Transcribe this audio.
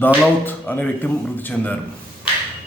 దాలౌత్ అనే వ్యక్తి మృతి చెందారు.